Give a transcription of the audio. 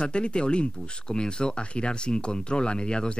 Satélite Olympus comenzó a girar sin control a mediados de